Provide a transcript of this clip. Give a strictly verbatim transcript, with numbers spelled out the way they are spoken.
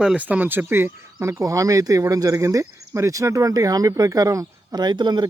రూపాయలు ఇస్తామని చెప్పి మనకు హామీ అయితే ఇవ్వడం జరిగింది. మరి ఇచ్చినటువంటి హామీ ప్రకారం రైతులందరికీ.